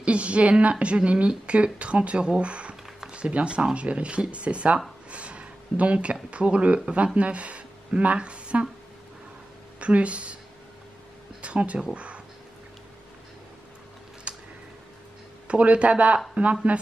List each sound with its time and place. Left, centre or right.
0.0 s a woman's voice: right
5.1 s a sound: right
6.3 s a woman's voice: right
9.8 s speech: right
11.4 s speech: right
14.3 s a sound: right
15.4 s a woman's voice: right